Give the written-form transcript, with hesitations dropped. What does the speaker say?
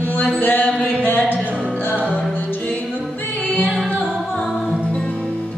With every atom of the dream of being the one.